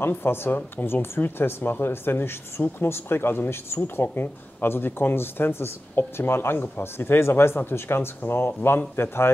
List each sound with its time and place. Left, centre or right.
0.0 s speech: left
0.6 s speech: left